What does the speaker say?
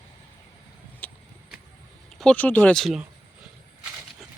প্রচুর ধরেছিল।